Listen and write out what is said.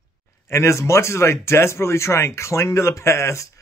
And as much as I desperately try and cling to the past,